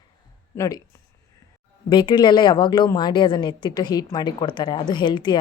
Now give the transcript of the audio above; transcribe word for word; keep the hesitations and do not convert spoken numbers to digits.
ನೋಡಿ, ಬೇಕ್ರಿಲೆಲ್ಲ ಯಾವಾಗಲೂ ಮಾಡಿ ಅದನ್ನು ಎತ್ತಿಟ್ಟು ಹೀಟ್ ಮಾಡಿ ಕೊಡ್ತಾರೆ, ಅದು ಹೆಲ್ತಿ.